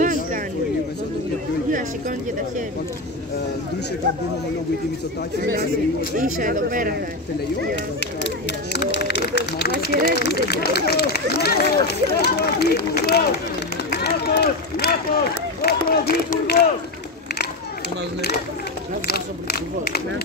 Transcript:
Δεν κάνει. Να σηκώνει και τα χέρια. Ndryshe ka bërë homologu i tij Mitsotakis. Ίσα εδώ πέρα θα. Të lejohet. Μας χαιρέτησε. Νάτος, ο Πρωθυπουργός!